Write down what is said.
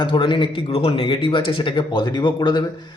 ধরে নিন একটি গ্রহ নেগেটিভ আছে, সেটাকে পজিটিভও করে দেবে।